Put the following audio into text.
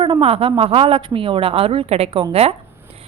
பூரணமாக மகாலட்சுமியோட அருள் கிடைக்குங்க.